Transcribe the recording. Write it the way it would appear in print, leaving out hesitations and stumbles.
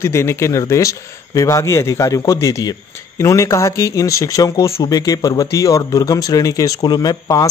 देने के निर्देश विभागीय अधिकारियों को दे दिए। इन्होंने कहा कि इन शिक्षकों को सूबे के पर्वतीय और दुर्गम श्रेणी के स्कूलों में 5